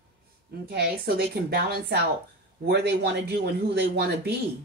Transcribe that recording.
Okay, so they can balance out where they want to do and who they want to be.